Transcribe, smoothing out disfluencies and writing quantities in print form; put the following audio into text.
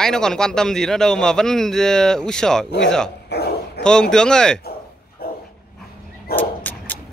Nó còn quan tâm gì nữa đâu mà vẫn ui giời, ui giời. Thôi ông tướng ơi.